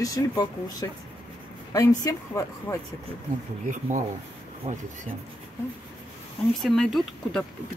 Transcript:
Решили покушать. А им всем хватит? Ну, их мало, хватит всем. Они все найдут, куда.